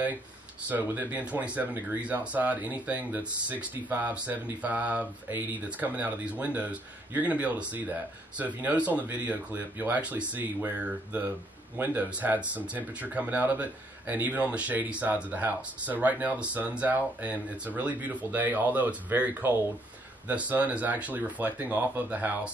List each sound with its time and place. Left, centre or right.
0.7 s speech: right